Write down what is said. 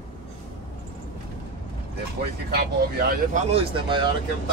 Depois que acabou a viagem, ele falou isso, né? Mas a hora que ele